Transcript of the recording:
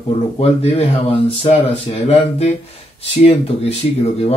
Por lo cual debes avanzar hacia adelante. Siento que sí, que lo que va